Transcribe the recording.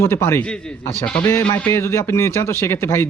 হতে পারে। জি। আচ্ছা, তবে মাইপে যদি আপনি নিয়ে চান তো সেক্ষেত্রে ভাই।